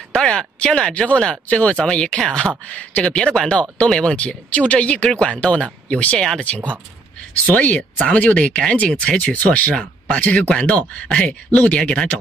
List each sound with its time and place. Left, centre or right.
0.1 s speech: centre
2.7 s speech: left
3.2 s speech: centre
4.2 s speech: left
6.1 s speech: centre
7.4 s speech: left
9.0 s speech: centre
9.3 s speech: left
11.5 s speech: left
11.8 s speech: centre